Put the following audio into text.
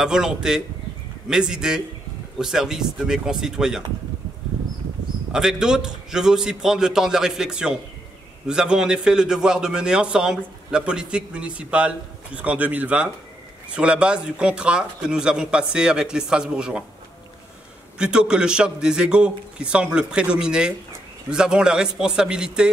Ma volonté, mes idées au service de mes concitoyens. Avec d'autres, je veux aussi prendre le temps de la réflexion. Nous avons en effet le devoir de mener ensemble la politique municipale jusqu'en 2020 sur la base du contrat que nous avons passé avec les Strasbourgeois. Plutôt que le choc des égos qui semble prédominer, nous avons la responsabilité.